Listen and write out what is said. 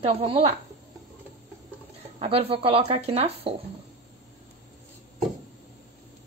Então, vamos lá. Agora eu vou colocar aqui na forma.